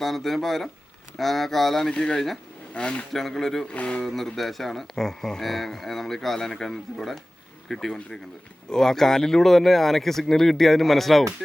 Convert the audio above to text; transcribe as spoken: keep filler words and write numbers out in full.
സ്ഥാനത്തിന് പകരം ആ, കാലനക്കി കഴിഞ്ഞാൽ ആനക്കുള്ളൊരു നിർദ്ദേശമാണ് നമ്മൾ ഈ കാലനക്കത്തിലൂടെ കിട്ടിക്കൊണ്ടിരിക്കുന്നത്. ഓ, ആ കാലിലൂടെ തന്നെ ആനയ്ക്ക് സിഗ്നൽ കിട്ടി അതിന് മനസ്സിലാവും.